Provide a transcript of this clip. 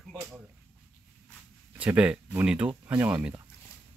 재배 문의도 환영합니다.